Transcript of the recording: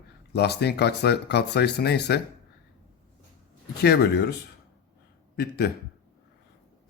Lastiğin katsayısı neyse 2'ye bölüyoruz. Bitti.